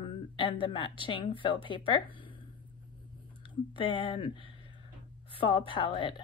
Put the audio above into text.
and the matching fill paper. Then fall palette.